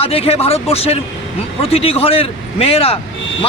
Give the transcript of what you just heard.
দেখে ভারতবর্ষের প্রতিটি ঘরের মেয়েরা।